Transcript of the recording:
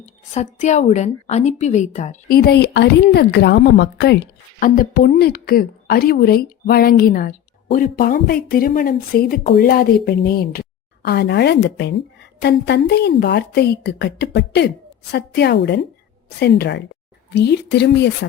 சத்யாவுடன் அனுப்பி வைத்தார். இதை அறிந்த கிராம மக்கள் அந்த பொண்ணிற்கு அறிவுரை வழங்கினார். ஒரு பாம்பை திருமணம் செய்து கொள்ளாதே பெண்ணே என்று. ஆனால் அந்த பெண் தன் தந்தையின் வார்த்தைக்கு கட்டுப்பட்டு சத்யாவுடன் சென்றாள். வீடு திரும்பிய.